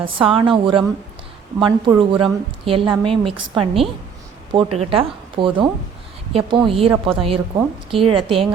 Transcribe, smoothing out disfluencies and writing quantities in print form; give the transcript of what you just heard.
சாண உரம், மண்புழு உரம் எல்லாமே மிக்ஸ் பண்ணி போட்டுக்கிட்டால் போதும். எப்போவும் ஈரப்பதம் இருக்கும். கீழே தேங்காய்.